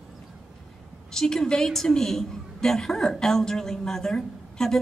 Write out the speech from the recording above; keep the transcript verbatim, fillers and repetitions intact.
She conveyed to me that her elderly mother had been